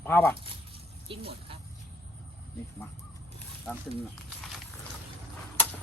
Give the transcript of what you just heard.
พาป่ะ กินหมดครับ นี่มา ตั้งตึงอ่ะ